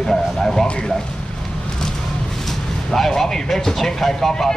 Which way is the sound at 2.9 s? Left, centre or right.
Centre.